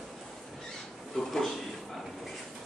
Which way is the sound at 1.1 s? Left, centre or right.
Centre.